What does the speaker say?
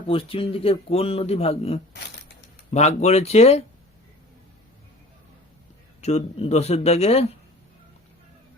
পশ্চিম দিকের কোন নদী ভাগ ভাগ করেছে? 10-এর দাগে।